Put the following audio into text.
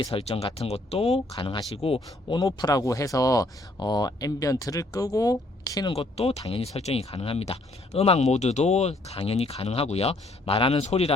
설정 같은 것도 가능하시고 on off라고 해서 ambient를 끄고 키는 것도 당연히 설정이 가능합니다. 음악 모드도 당연히 가능하고요. 말하는 소리라.